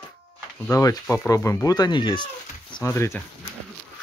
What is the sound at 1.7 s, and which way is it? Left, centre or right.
Speech, left.